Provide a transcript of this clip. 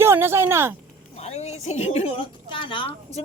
Yun, nasa na? Kana.